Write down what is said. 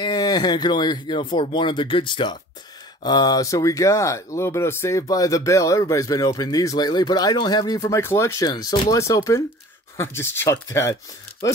And could only, you know, afford one of the good stuff. So we got a little bit of Saved by the Bell. Everybody's been opening these lately, but I don't have any for my collection. So let's open. I just chucked that. Let's